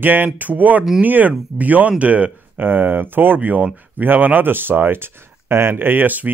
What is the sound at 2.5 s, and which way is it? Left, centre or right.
Speech, right.